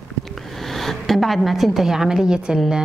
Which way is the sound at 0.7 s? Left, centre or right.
Centre.